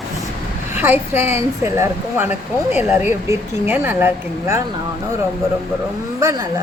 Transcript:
Hi friends, எல்லாருக்கும் வணக்கம். எல்லோரும் எப்படி இருக்கீங்க? நல்லா இருக்கீங்களா? நானும் ரொம்ப ரொம்ப ரொம்ப நல்லா.